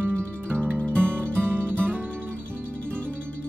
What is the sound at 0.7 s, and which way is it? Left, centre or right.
Music, centre.